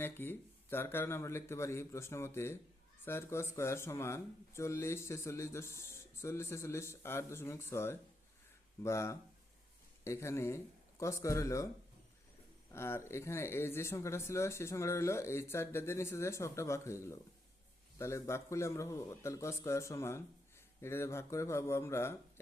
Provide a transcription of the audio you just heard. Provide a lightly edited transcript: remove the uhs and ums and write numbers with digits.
একই, যার কারণে আমরা লিখতে পারি প্রশ্ন মতে 4 কস স্কোয়ার সমান 40 46 10 40 46 8.6, বা এখানে কস স্কোয়ার হলো, আর এখানে এই যে সংখ্যাটা ছিল সেই সংখ্যাটা হলো, এই চারটা দিয়ে নিচে যায় সবটা ভাগ হয়ে গেল। তাহলে ভাগ করলে আমরা তাহলে কস স্কোয়ার সমান এটা ভাগ করে পাবো আমরা।